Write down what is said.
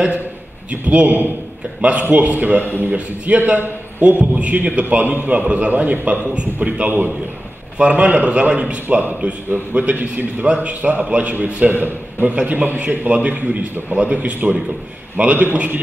Диплом Московского университета о получении дополнительного образования по курсу политологии. Формально образование бесплатно, то есть вот эти 72 часа оплачивает центр. Мы хотим обучать молодых юристов, молодых историков, молодых учителей.